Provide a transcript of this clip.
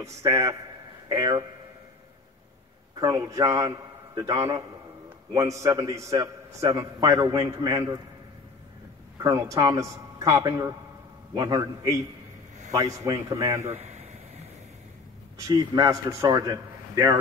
Of Staff, Air, Colonel John DeDonna, 177th Fighter Wing Commander, Colonel Thomas Coppinger, 108th Vice Wing Commander, Chief Master Sergeant